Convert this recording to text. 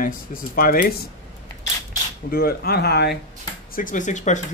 Nice. This is 5/8. We'll do it on high, 6x6 pressure.